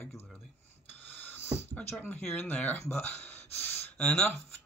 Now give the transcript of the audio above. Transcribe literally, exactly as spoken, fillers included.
Regularly. I drink them here and there, but enough.